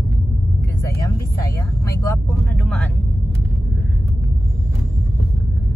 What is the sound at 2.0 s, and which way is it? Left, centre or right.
Speech, centre.